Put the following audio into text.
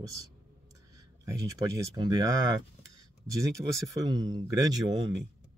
Aí a gente pode responder: ah, dizem que você foi um grande homem.